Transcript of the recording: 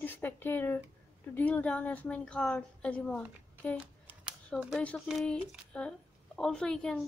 The spectator to deal down as many cards as you want. Okay, so basically, also you can